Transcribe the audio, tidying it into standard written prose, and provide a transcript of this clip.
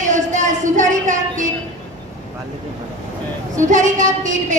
યોજના સુથારી કામ કીટ.